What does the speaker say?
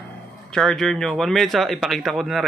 Charger nyo. 1 minute sa ipakita ko na rin.